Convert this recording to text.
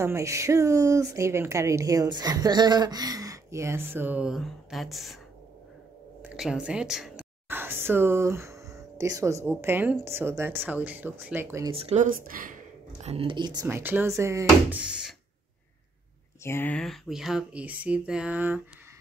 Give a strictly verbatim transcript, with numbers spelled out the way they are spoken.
My shoes, I even carried heels. Yeah, so that's the closet. So this was open, so that's how it looks like when it's closed. And it's my closet. Yeah, we have A C there.